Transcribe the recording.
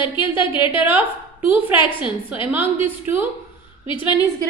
Circle the greater of two fractions. So among these two, which one is greater?